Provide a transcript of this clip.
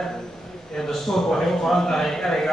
Ee dastuurka waxay u qoran tahay ereyga.